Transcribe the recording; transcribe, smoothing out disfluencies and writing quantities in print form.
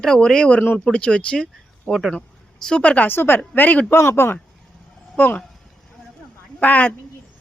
ஒரே ஒரு நூல் பிடிச்சி வச்சு ஓட்டணும். சூப்பர்க்கா, super, very good. போங்க போங்க போங்க.